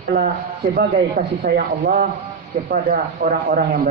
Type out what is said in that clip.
Sebagai kasih sayang Allah kepada orang-orang yang.